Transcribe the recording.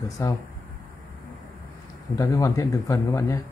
Cửa sau. Chúng ta cứ hoàn thiện từng phần các bạn nhé.